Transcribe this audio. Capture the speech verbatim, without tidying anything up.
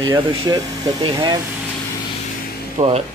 The other shit that they have, but.